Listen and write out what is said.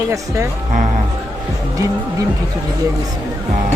গেছে। হ্যাঁ হ্যাঁ। ডিম খিচুড়ি দিয়ে গেছিল।